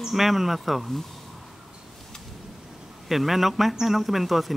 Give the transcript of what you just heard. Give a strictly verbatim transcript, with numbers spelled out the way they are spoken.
แม่มันมาสอน เห็นแม่นกไหมแม่นกจะเป็นตัวสี